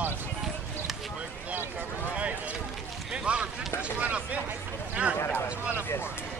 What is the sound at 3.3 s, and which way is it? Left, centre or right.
Speech, right.